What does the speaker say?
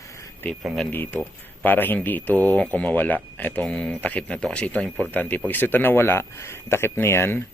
Tape hanggang dito. Para hindi ito kumawala, itong takip na to. Kasi ito ang importante. Pag ito nawala, takip na yan,